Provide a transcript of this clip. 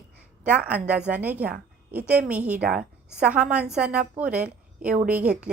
त्या अंदाजाने घ्या. इथे मी ही डाळ 6 माणसांना पुरेल एवढी घेतली.